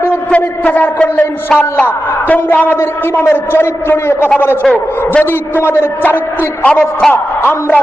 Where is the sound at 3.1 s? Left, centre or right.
Left.